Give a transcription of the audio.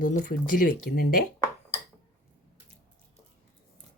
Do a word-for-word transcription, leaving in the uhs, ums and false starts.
ഇതൊന്ന് ഫ്രിഡ്ജിൽ വെക്കുന്നുണ്ടേ.